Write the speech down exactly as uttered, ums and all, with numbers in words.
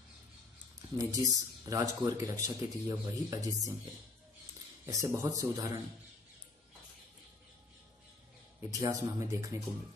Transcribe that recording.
ने जिस राजकुंवर की रक्षा की थी, यह वही अजीत सिंह है। ऐसे बहुत से उदाहरण इतिहास में हमें देखने को मिलते।